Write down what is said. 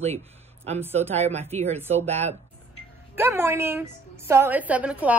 Sleep. I'm so tired. My feet hurt so bad. Good morning. So it's 7 o'clock.